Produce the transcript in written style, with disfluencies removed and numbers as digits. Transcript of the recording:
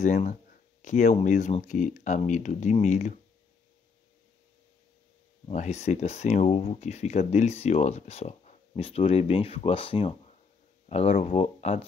Maisena, que é o mesmo que amido de milho. Uma receita sem ovo que fica deliciosa, pessoal. Misturei bem, ficou assim, ó. Agora eu vou adicionar.